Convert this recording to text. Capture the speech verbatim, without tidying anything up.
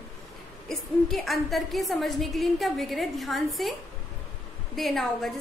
इस इनके अंतर के समझने के लिए इनका विग्रह ध्यान से देना होगा।